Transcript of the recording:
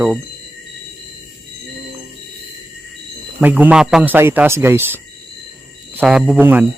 Loob. May gumapang sa itaas, guys. Sa bubungan.